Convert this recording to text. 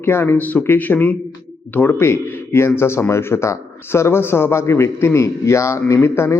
आणि सुकेशनी धोडपे यांचा समावेश होता. सर्व सहभागी व्यक्तींनी या निमित्ताने.